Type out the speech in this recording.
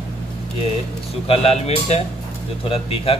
ये सूखा लाल मिर्च है जो थोड़ा तीखा।